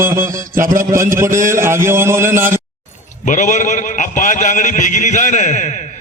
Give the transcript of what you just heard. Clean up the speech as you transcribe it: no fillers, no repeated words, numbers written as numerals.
કે આપણા પંચ પટેલ, આગેવાનો અને નાગરિક. બરોબર, આ પાંચ આંગળી ભેગી નહીં થાય ને.